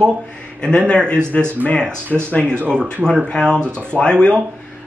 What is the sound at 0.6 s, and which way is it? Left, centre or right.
Speech, centre.